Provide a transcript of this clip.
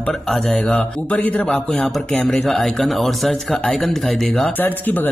पर आ जाएगा। ऊपर की तरफ आपको यहाँ पर कैमरे का आइकन और सर्च का आइकन दिखाई देगा। सर्च की बगल